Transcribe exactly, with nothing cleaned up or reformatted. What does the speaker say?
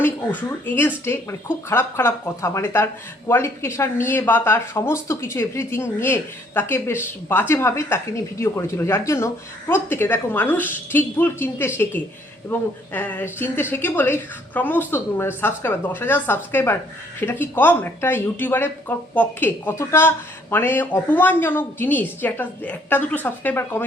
অংশুর এগেনস্টে মানে খুব খারাপ খারাপ কথা, মানে তার কোয়ালিফিকেশান নিয়ে বা তার সমস্ত কিছু এভরিথিং নিয়ে তাকে বেশ বাজেভাবে তাকে নিয়ে ভিডিও করেছিল। যার জন্য প্রত্যেকে দেখো, মানুষ ঠিক ভুল চিনতে শেখে এবং চিনতে শেখে বলেই সমস্ত সাবস্ক্রাইবার, দশ হাজার সাবস্ক্রাইবার সেটা কি কম একটা ইউটিউবারের পক্ষে? কতটা মানে অপমানজনক জিনিস যে একটা একটা দুটো সাবস্ক্রাইবার কমে।